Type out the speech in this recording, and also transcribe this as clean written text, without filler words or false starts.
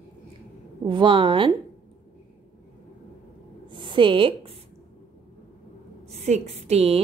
1, 6, 16.